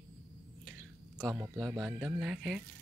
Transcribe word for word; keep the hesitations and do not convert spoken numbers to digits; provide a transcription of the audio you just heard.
Còn một loại bệnh đốm lá khác.